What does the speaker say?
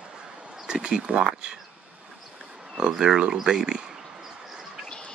to keep watch of their little baby.